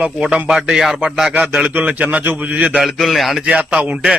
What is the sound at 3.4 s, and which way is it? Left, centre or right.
Speech, right.